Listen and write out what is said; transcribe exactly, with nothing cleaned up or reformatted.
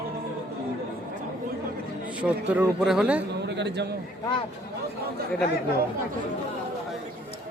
সত্তরের উপরে হলে এটা বিক্রি হবে।